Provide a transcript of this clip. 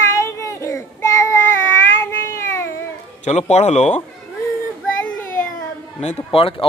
चलो पढ़ लो। नहीं तो पढ़।